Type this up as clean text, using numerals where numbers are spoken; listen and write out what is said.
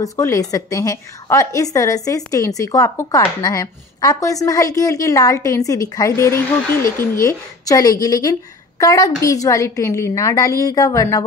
उसको ले सकते हैं। और इस तरह से इस टेंसी को आपको काटना है। आपको इसमें हल्की हल्की लाल टेंसी दिखाई दे रही होगी, लेकिन ये चलेगी। लेकिन कड़क बीज वाली टेंडली ना डालिएगा, वरना वो